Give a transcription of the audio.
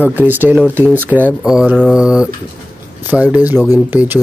Crystal और 3 scrap और 5 days login पे जो।